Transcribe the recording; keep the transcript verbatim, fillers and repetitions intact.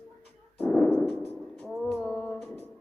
Oo.